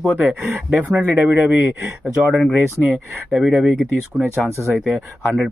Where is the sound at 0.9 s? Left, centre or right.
Right.